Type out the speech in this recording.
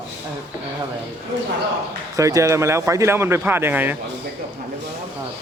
เอ้ยไม่เท่าไหร่ เคยเจอกันมาแล้วไฟต์ที่แล้วมันไปพลาดยังไงนะ พลาด